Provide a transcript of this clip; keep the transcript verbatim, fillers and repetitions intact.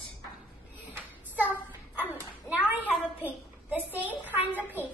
So um, now I have a paper, the same kinds of paper.